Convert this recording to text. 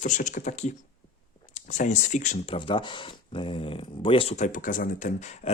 Troszeczkę taki science fiction, prawda? Bo jest tutaj pokazany ten